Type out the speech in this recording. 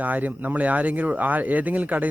കാര്യം നമ്മൾ ഏതെങ്കിലും കടയിൽ.